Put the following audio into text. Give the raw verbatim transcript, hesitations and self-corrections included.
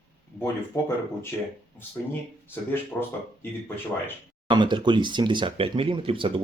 Болю в попереку чи в спині, сидиш просто і відпочиваєш. Діаметр коліс сімдесят п'ять міліметрів, це доволі.